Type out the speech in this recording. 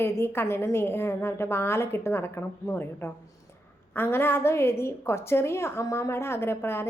എഴുതി കണ്ണിന് മറ്റേ വാലൊക്കെ ഇട്ട് നടക്കണം എന്ന് പറയും കേട്ടോ. അങ്ങനെ അത് എഴുതി ചെറിയ അമ്മാമ്മയുടെ ആഗ്രഹപ്രകാരം.